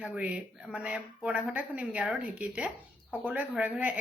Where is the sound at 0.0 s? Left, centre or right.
Right.